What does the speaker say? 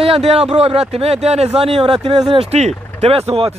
Jedan Dejanov broj, brate, mene Dejan ne zanima, brate, mene zanimaš ti. Tebe sam uvatio.